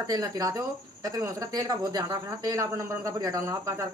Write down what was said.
तेल ना तिरा दो, तकरीबन हो सका तेल का बहुत ध्यान रखना, तेल आपका नंबर उनका बढ़िया डालना आपका अचार।